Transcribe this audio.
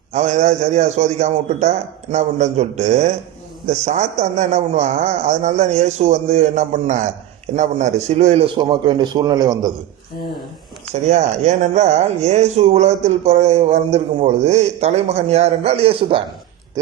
அவன் ஏதாவது சரியாக சோதிக்காமல் விட்டுட்டா என்ன பண்ணுறதுன்னு சொல்லிட்டு இந்த சாத்தான் தான் என்ன பண்ணுவான். அதனால தான் இயேசு வந்து என்ன பண்ணார், சிலுவையில் சுமக்க வேண்டிய சூழ்நிலை வந்தது. சரியா? ஏனென்றால் இயேசு உலகத்தில் வந்திருக்கும் பொழுது தலைமகன் யார் என்றால் இயேசு தான்.